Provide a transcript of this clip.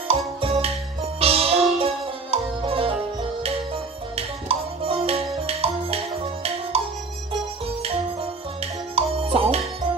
2